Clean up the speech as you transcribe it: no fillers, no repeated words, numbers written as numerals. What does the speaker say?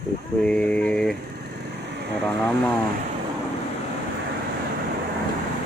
Kuih-kuih orang lama.